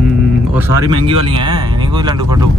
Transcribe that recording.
और सारी महंगी वाली हैं, नहीं कोई लंडू फटू।